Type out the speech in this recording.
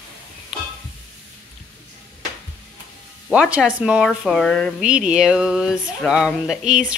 Watch us more for videos from the East.